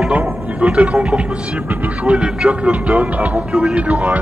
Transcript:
Il doit être encore possible de jouer les Jack London, aventuriers du rail.